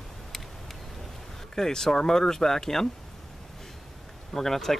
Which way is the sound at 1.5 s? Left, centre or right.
Centre.